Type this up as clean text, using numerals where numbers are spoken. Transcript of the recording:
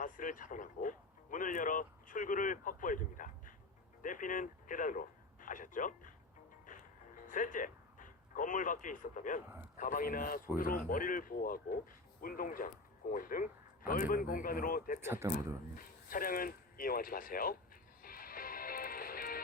가스를 차단하고 문을 열어 출구를 확보해둡니다. 대피는 계단으로 아셨죠? 셋째, 건물 밖에 있었다면 가방이나 손으로 머리를 보호하고 운동장, 공원 등 넓은 공간으로 대피합니다. 차 때문에 못 들었네. 차량은 이용하지 마세요.